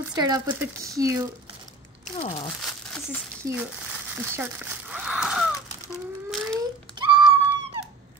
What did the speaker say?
Let's start off with the cute. Oh, this is cute and sharp. Oh my god!